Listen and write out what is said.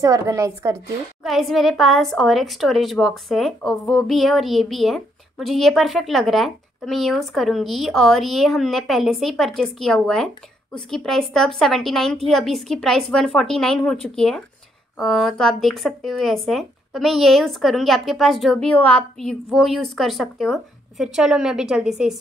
Organise करती हूँ। Guys मेरे पास और एक स्टोरेज बॉक्स है और वो भी है और ये भी है। मुझे ये परफेक्ट लग रहा है तो मैं ये यूज़ करूँगी। और ये हमने पहले से ही परचेज़ किया हुआ है, उसकी प्राइस तब 79 थी, अभी इसकी प्राइस 149 हो चुकी है। तो आप देख सकते हो ऐसे। तो मैं ये यूज़ करूँगी, आपके पास जो भी हो आप वो यूज़ कर सकते हो। फिर चलो मैं अभी जल्दी से इस।